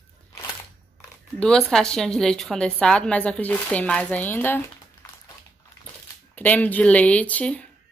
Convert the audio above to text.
Duas caixinhas de leite condensado, mas acredito que tem mais ainda. Creme de leite.